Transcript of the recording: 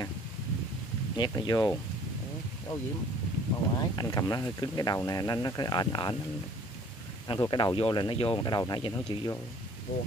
Nhét nó vô. Đâu gì mà ngoại. Anh cầm nó hơi cứng cái đầu nè, nên nó cái ẩn ẩn. Ăn thua cái đầu vô là nó vô, mà cái đầu nãy giờ nó chịu vô.